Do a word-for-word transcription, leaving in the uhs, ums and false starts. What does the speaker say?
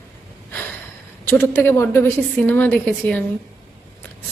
ছোটোর থেকে বড্ড বেশি সিনেমা দেখেছি আমি।